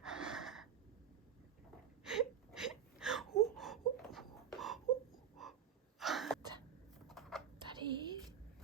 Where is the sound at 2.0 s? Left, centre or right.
Centre.